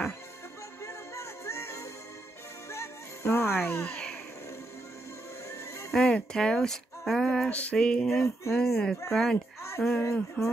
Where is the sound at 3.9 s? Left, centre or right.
Centre.